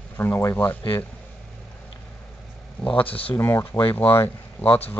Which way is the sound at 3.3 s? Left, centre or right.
Left.